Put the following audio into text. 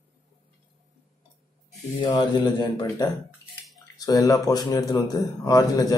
இதையும் ஆரிஜினில் ஜாயின் பண்ணிட்டேன். ஸோ எல்லா போர்ஷனையும் எடுத்துன்னு வந்து ஆரிஜினில் ஜாயின்.